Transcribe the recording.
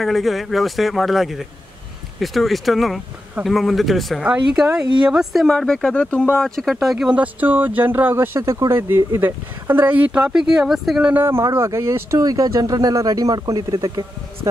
ಗಳಿಗೆ ವ್ಯವಸ್ಥೆ ಮಾಡಲಾಗಿದೆ. ಇಷ್ಟನ್ನು ನಿಮ್ಮ ಮುಂದೆ ತಿಳಿಸ್ತೇನೆ. ಈಗ ಈ ವ್ಯವಸ್ಥೆ ಮಾಡಬೇಕಾದ್ರೆ ತುಂಬಾ ಅಚ್ಚುಕಟ್ಟಾಗಿ ಒಂದಷ್ಟು ಜನರ ಅವಶ್ಯಕತೆ ಕೂಡ ಇದೆ. ಅಂದ್ರೆ ಈ ಟ್ರಾಫಿಕ್ ವ್ಯವಸ್ಥೆಗಳನ್ನ ಮಾಡುವಾಗ ಎಷ್ಟು ಈಗ ಜನರನ್ನೆಲ್ಲ ರೆಡಿ ಮಾಡ್ಕೊಂಡಿದ್ರಿ ಇದಕ್ಕೆ?